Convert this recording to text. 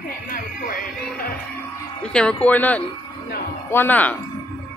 Can't not record. You can't record nothing? No. Why not?